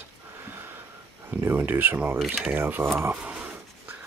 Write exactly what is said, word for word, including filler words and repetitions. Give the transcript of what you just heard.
New inducer motors have uh,